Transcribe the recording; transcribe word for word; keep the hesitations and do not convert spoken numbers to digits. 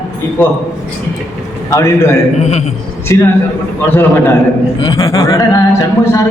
இப்போ அப்படின்றாரு. சீனிவாசன் மட்டும் குறை சொல்ல மாட்டார். ஒரு நான் சண்முக சார்.